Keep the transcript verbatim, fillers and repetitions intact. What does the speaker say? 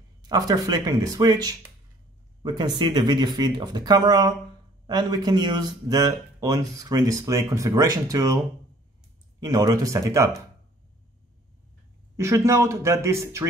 After flipping the switch, we can see the video feed of the camera, and we can use the on-screen display configuration tool in order to set it up. You should note that this three